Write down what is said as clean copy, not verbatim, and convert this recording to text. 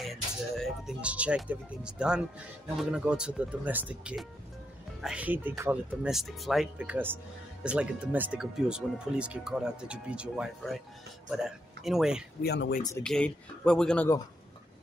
And everything is checked, everything is done. Now we're gonna go to the domestic gate. I hate they call it domestic flight because it's like a domestic abuse when the police get caught out that you beat your wife, right? But anyway, we on the way to the gate. Where we gonna go?